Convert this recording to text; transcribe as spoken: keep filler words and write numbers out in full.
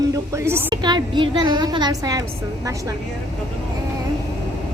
Dokuz. Tekrar birden ona kadar sayar mısın? Başla. Ee,